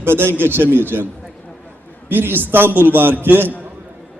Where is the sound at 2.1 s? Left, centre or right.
Right.